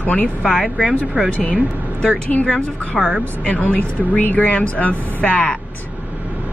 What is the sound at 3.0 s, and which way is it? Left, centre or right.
Speech, centre.